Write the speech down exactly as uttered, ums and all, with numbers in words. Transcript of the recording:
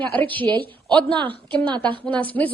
Речей. Одна кімната у нас внизу.